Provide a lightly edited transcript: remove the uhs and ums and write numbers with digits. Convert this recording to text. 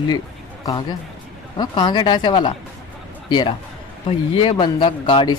कहाँ गया, हाँ, कहाँ गया डासिया वाला, ये रहा भाई। ये बंदा गाड़ी।